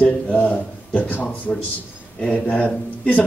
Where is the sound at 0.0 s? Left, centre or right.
Left.